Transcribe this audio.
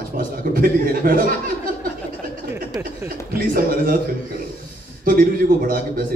5-5 लाख रुपए लिए madam, please हमारे साथ फिल्म करो। तो नीरू जी को बढ़ा के पैसे।